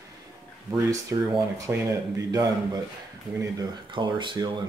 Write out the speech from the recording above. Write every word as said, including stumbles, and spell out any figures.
Breeze through, want to clean it and be done, but we need to color seal and